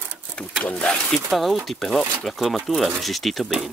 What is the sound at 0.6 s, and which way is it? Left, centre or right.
Speech, left.